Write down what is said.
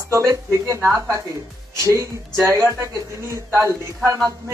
বাস্তবে থেকে না থাকে, সেই জায়গাটাকে তিনি তার লেখার মাধ্যমে।